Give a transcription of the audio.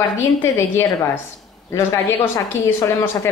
Aguardiente de hierbas. Los gallegos aquí solemos hacer.